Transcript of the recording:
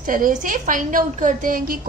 तरह से find out करते हैं कि।